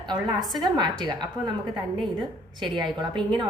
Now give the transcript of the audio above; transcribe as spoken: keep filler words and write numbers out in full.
ഉള്ള അസുഖം മാറ്റുക. അപ്പോൾ നമുക്ക് തന്നെ ഇത് ശരിയായിക്കോളും. അപ്പോൾ ഇങ്ങനെ.